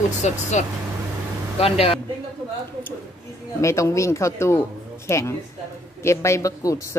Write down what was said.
ดสดๆ ก่อนเด้อ ไม่ต้องวิ่งเข้าตู้แข็ง เก็บใบมะกรูดส